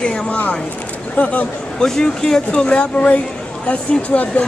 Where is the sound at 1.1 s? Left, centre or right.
Left.